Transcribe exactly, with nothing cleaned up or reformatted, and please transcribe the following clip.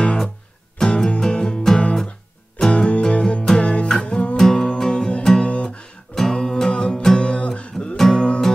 (no speech)